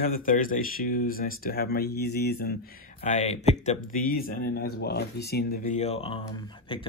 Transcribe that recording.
I have the Thursday shoes, and I still have my Yeezys, and I picked up these, and then as well, if you've seen the video, I picked